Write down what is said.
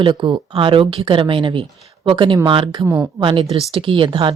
ఆరోగ్యకరమైనవి. ఒకని మార్గము వాని దృష్టికి.